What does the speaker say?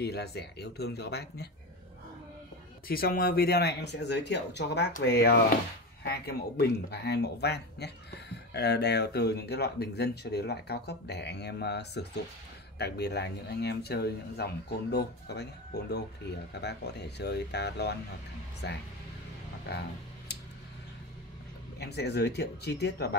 Là rẻ yêu thương cho các bác nhé. Thì trong video này em sẽ giới thiệu cho các bác về hai cái mẫu bình và hai mẫu van nhé. Đều từ những cái loại bình dân cho đến loại cao cấp để anh em sử dụng. Đặc biệt là những anh em chơi những dòng condo các bác nhé. Condo thì các bác có thể chơi talon hoặc thẳng dài, hoặc là em sẽ giới thiệu chi tiết và.